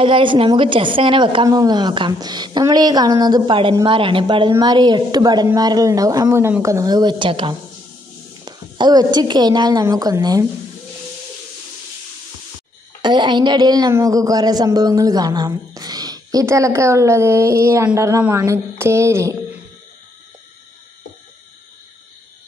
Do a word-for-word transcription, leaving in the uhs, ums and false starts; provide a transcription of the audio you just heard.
Guys, നമുക്ക് chess എങ്ങനെ വെക്കാമെന്ന് നോക്കാം. നമ്മൾ ഈ കാണുന്നത് ഭടന്മാരാണ്. ഭടന്മാർ എട്ട് ഭടന്മാരുണ്ടാവും. അപ്പോൾ നമുക്കൊന്ന് അത് വെച്ചേക്കാം. അത് വെച്ച് കഴിഞ്ഞാൽ നമുക്കൊന്ന് അതിന്റെ ഇടയിൽ നമുക്ക് കുറേ സംഭവങ്ങൾ കാണാം. ഈ തലക്കെ ഉള്ളത് ഈ രണ്ടെണ്ണമാണ് തേര്.